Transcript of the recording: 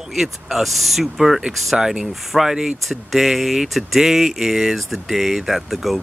It's a super exciting Friday today. Today is the day that the Go